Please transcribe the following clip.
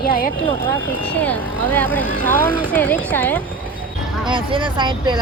ગયા, એટલો ટ્રાફિક છે. હવે આપણે જવાનું છે રિક્ષાએ. 80 ને 60 પેલા.